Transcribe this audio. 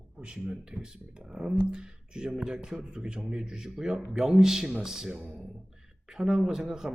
보시면 되겠습니다. 주제 문장 키워드 두 개 정리해 주시고요. 명심하세요. 편한 거 생각하면.